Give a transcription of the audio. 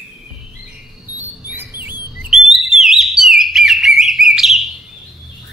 (no speech)